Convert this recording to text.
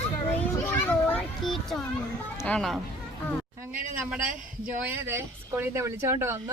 Rainbow ലോക്കീറ്റാണ്. ആണോ? അങ്ങനെ നമ്മുടെ ജോയെ സ്കൂളിൽ നിന്ന് വിളിച്ചോണ്ട് വന്നു.